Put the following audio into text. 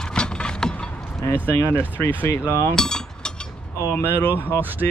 Anything under 3 feet long, all metal, all steel.